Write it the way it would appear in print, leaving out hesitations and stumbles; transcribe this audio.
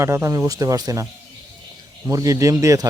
তো আমি বুঝতে পারছি না। মুরগি ডিম দিয়ে থাকে।